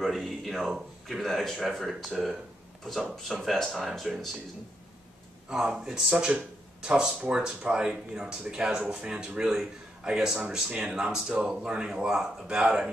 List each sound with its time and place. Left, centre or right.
0.0 s speech: centre
5.5 s speech: centre